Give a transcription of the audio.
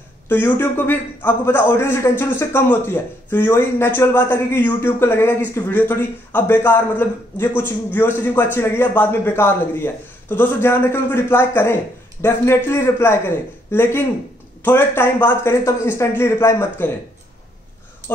तो यूट्यूब को भी आपको पता है ऑडियंस रिटेंशन उससे कम होती है। फिर यही नेचुरल बात है कि यूट्यूब को लगेगा कि इसकी वीडियो थोड़ी अब बेकार, मतलब ये कुछ व्यूअर्स जिनको अच्छी लगी है बाद में बेकार लग रही है। तो दोस्तों ध्यान रखें, उनको रिप्लाई करें, डेफिनेटली रिप्लाई करें, लेकिन थोड़े टाइम बाद करें, तब इंस्टेंटली रिप्लाई मत करें।